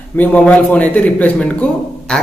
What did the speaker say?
మీ mobile phone అయితే రీప్లేస్మెంట్కు.